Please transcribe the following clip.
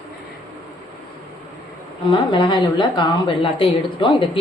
நம்ம மிளகாயில் உள்ள காம்பு எல்லாத்தையும் எடுத்துட்டோம். இதை.